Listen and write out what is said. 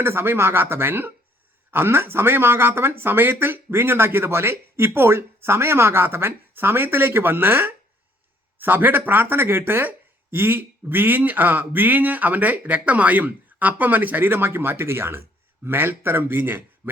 സമയമാകാത്തവൻ, അന്ന് സമയമാകാത്തവൻ സമയത്തിൽ വീഞ്ഞുണ്ടാക്കിയതുപോലെ ഇപ്പോൾ സമയമാകാത്തവൻ സമയത്തിലേക്ക് വന്ന് സഭയുടെ പ്രാർത്ഥന കേട്ട് ഈ വീഞ്ഞ് അവന്റെ രക്തമായും അപ്പം അവന്റെ ശരീരമാക്കി മാറ്റുകയാണ്. മേൽത്തരം വീഞ്ഞ്.